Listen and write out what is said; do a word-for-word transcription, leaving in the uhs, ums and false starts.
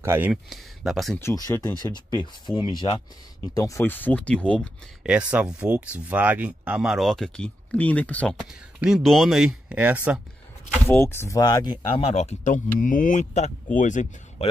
Quilômetros. Dá pra sentir o cheiro, tem cheiro de perfume já. Então foi furto e roubo essa Volkswagen Amarok aqui. Linda, hein, pessoal? Lindona aí essa Volkswagen Amarok. Então muita coisa, hein? Olha.